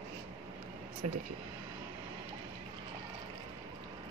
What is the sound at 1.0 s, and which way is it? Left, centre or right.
Speech, right.